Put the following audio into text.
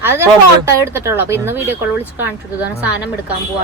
അത് ഫോട്ടോ എടുത്തിട്ടുള്ളൂ. അപ്പൊ ഇന്ന് വീഡിയോ കോൾ വിളിച്ച് കാണിച്ചു കൊടുത്തതാണ്. സാധനം എടുക്കാൻ പോവാ.